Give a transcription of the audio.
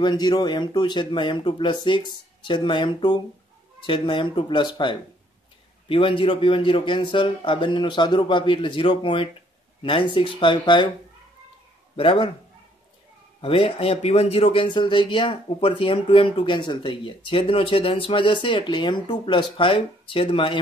One zero M two છેદમાં એમ two plus six છેદમાં એમ two છેદમાં M two plus five. P one zero P one zero cancel. આ બંનેનું સાદુરૂપ આપી એટલે 0.9655, બરાબર? હવે અહીંયા પી one zero cancel થઈ ગયા, ઉપરથી M two M two cancel થઈ ગયા, છેદનો છેદ અંશમાં જશે એટલે એમ two plus five છેદમાં.